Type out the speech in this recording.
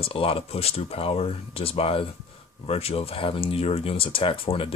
A lot of push through power just by virtue of having your units attack for an